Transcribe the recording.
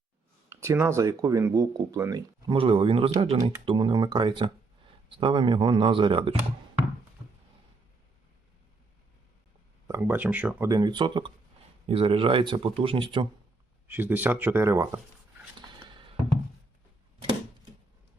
Ціна, за яку він був куплений. Можливо, він розряджений, тому не вмикається. Ставимо його на зарядочку. Так, бачимо, що 1% і заряджається потужністю 64 Вт.